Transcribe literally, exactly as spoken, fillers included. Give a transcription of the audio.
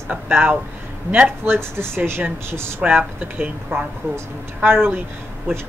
About Netflix's decision to scrap the Kane Chronicles entirely, which